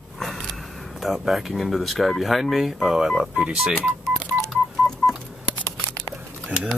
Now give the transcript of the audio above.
Without backing into this guy behind me. Oh, I love PDC.